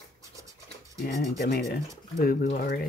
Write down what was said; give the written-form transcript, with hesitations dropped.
Yeah, I think I made a boo-boo already.